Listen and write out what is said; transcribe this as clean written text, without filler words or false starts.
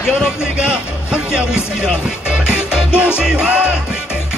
여러분들과 함께하고 있습니다. 노시환!